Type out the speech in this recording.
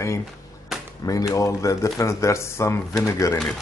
Mainly all the difference, there's some vinegar in it.